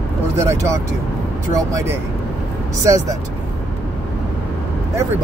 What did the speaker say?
or that I talk to throughout my day says that to me. Everybody.